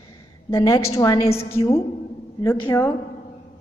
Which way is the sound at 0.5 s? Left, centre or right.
Centre.